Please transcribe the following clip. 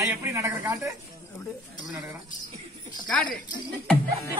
எப்படி நடக்கிற காட்டு? எப்படி நடக்கிறேன் காட்டு?